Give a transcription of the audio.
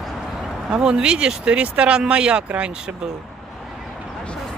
А вон, видишь, что ресторан «Маяк» раньше был.